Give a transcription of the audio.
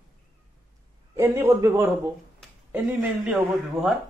Any ক'ত ব্যৱহাৰ হ'ব? এনি মেইনলি হ'ব ব্যৱহাৰ।